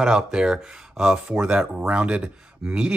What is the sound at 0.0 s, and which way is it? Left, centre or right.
Speech, centre.